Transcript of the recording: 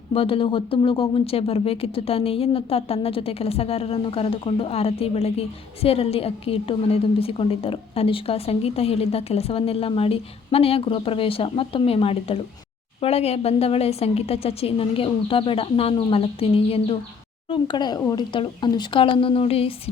ಬದಲು ಹೊತ್ತು ಮುಳುಗೋ ಮುಂಚೆ ಬರಬೇಕಿತ್ತು ತಾನೇ ಎನ್ನುತ್ತಾ ತನ್ನ ಜೊತೆ ಕೆಲಸಗಾರರನ್ನು ಕರೆದುಕೊಂಡು ಆರತಿ ಬೆಳಗಿ ಸೇರಲ್ಲಿ ಅಕ್ಕಿ ಇಟ್ಟು ಮನೆ ತುಂಬಿಸಿಕೊಂಡಿದ್ದರು. ಅನುಷ್ಕಾ ಸಂಗೀತ ಹೇಳಿದ್ದ ಕೆಲಸವನ್ನೆಲ್ಲ ಮಾಡಿ ಮನೆಯ ಗೃಹಪ್ರವೇಶ ಮತ್ತೊಮ್ಮೆ ಮಾಡಿದ್ದಳು. ಒಳಗೆ ಬಂದವಳೇ ಸಂಗೀತ ಚಾಚಿ ನನಗೆ ಊಟ ಬೇಡ, ನಾನು ಮಲಗ್ತೀನಿ ಎಂದು ರೂಮ್ ಕಡೆ ಓಡಿದ್ದಳು. ಅನುಷ್ಕಾಳನ್ನು ನೋಡಿ.